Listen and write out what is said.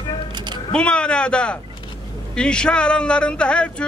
Bu manada inşa alanlarında her türlü